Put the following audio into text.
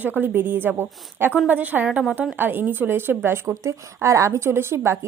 সকালে বেরিয়ে যাব। এখন বাজে 9:30 মতন, আর ইনি চলে এসে ব্রাশ করতে, আর আমি চলে এসেছি বাকি।